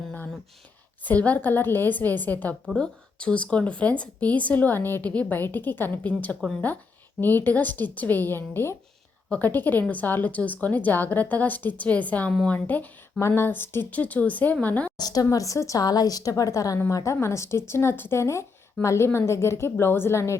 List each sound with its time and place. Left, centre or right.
1.0 s a woman's voice: centre
13.1 s a woman's voice: left
14.9 s a woman's voice: left